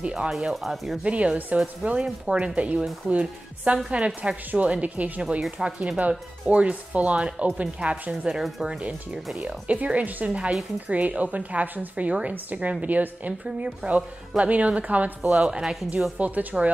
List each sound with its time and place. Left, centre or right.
0.1 s speech: centre
0.5 s speech: centre
1.0 s a woman's voice: right
8.3 s speech: centre
8.6 s speech: right
12.1 s speech: right
12.8 s a woman's voice: right
15.4 s speech: centre
16.2 s a woman's voice: right